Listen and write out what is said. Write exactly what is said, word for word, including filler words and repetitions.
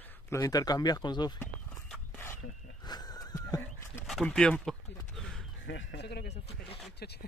Los intercambias con Sofi. Un tiempo. Yo creo que Sofi estaría chocha.